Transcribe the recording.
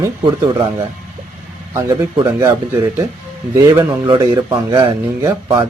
கொடுத்து விடுறாங்க. அங்க போய் கொடுங்க அப்படின்னு சொல்லிட்டு தேவன் உங்களோட இருப்பாங்க, நீங்க.